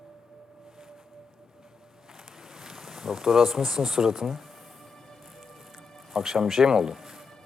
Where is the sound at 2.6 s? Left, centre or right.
Centre.